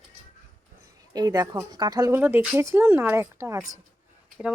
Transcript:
এই দেখো কাঁঠালগুলো দেখিয়েছিলাম না, আর একটা আছে। এটা।